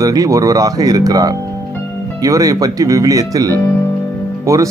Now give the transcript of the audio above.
ஒருவராக இருக்கிறார். இவரை பற்றி விவிலியத்தில் ஒரு